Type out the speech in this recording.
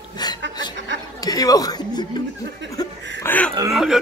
게임하고 있는 화면.